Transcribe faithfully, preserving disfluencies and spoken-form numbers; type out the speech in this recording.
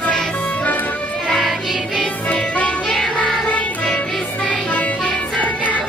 Rádi by si vydělali, kdyby jsme jim něco dali.